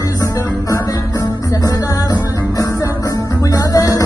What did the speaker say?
Una vez se ha quedado en mi ser muy adentro.